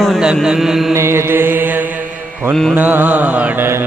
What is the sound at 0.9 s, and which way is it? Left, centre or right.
Mantra, right.